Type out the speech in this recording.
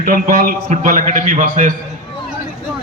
Milton Pal football academy versus.